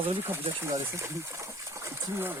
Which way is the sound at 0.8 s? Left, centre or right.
Right.